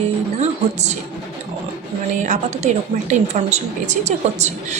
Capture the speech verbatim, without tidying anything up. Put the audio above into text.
না হচ্ছে, মানে আপাতত এরকম একটা ইনফরমেশন পেয়েছি যে হচ্ছে।